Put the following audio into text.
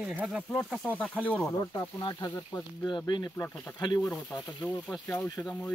ह्याचा प्लॉट कसा होता, खालीवर होता? प्लॉट आपण 8005 बेने प्लॉट होता, खालीवर होता. आता जवळपास त्या औषधामुळे.